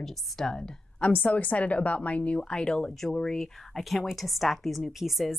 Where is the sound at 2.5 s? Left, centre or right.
Centre.